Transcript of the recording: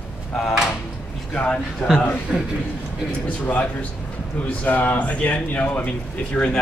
You've got Mr. Rogers, who's, again, you know, I mean, if you're in that.